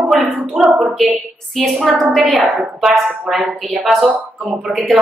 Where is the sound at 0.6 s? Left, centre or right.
Centre.